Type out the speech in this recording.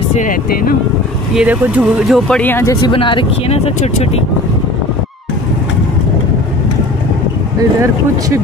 से रहते हैं ना। ये देखो झोपड़ियाँ जैसी बना रखी है ना सब छोटी छोटी। इधर कुछ।